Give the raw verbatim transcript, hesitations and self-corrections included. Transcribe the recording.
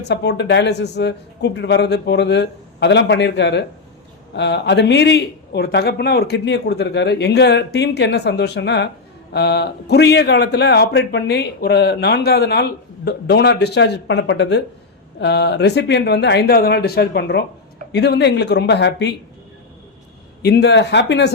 Support, dialysis கூப்பிட்டுட்டு வர்றது போகிறது அதெல்லாம் பண்ணியிருக்காரு. அஹ் அதை மீறி ஒரு தகப்பனா ஒரு கிட்னியை கொடுத்துருக்காரு. எங்கள் டீமுக்கு என்ன சந்தோஷம்னா, அஹ் குறுகிய காலத்தில் ஆப்ரேட் பண்ணி ஒரு நான்காவது நாள் டோனார் டிஸ்சார்ஜ் பண்ணப்பட்டது. ரெசிபியன்ட் வந்து ஐந்தாவது நாள் டிஸ்சார்ஜ் பண்ணுறோம். இது வந்து எங்களுக்கு ரொம்ப ஹாப்பி. இந்த ஹாப்பினஸ்.